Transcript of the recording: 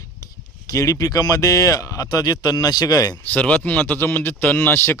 केळी पिकामध्ये आता जे तणनाशक आहे, सर्वात महत्त्वाचं म्हणजे तणनाशक.